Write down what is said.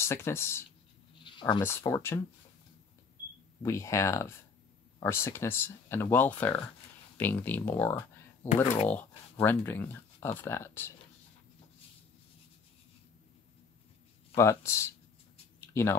Sickness, our misfortune. We have our sickness and welfare being the more literal rendering of that. But, you know,